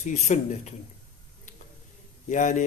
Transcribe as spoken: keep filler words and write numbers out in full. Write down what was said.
Sünnetün. Yani.